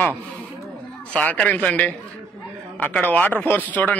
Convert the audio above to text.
సహకరించండి. అక్కడ water force చూడండి.